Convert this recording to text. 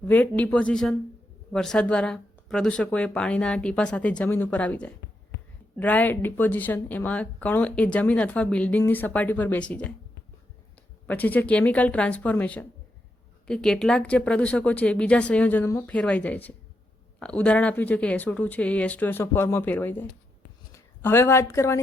Wet deposition, વરસાદ દ્વારા પ્રદૂષકો એ પાણીના ટીપા સાથે જમીન ઉપર આવી જાય. ડ્રાય ડિપોઝિશન, એમાં કણો એ જમીન અથવા બિલ્ડિંગની સપાટી પર બેસી જાય. પછી છે કેમિકલ ટ્રાન્સફોર્મેશન, કે કેટલાક જે પ્રદૂષકો છે એ બીજા સંયોજનોમાં ફેરવાઈ જાય છે. ઉદાહરણ આપ્યું છે કે SO2 છે એ H2SO4માં ફેરવાઈ જાય. હવે વાત કરવાની.